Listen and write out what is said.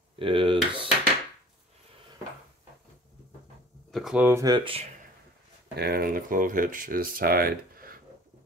Is the clove hitch, and the clove hitch is tied.